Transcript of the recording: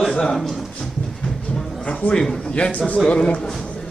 Рахуємо, я цю сторону.